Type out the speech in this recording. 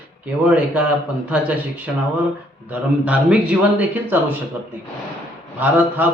केवळ एका पंथाच्या शिक्षणावर धार्मिक जीवन देखील चालू शकत नाही. भारत हा.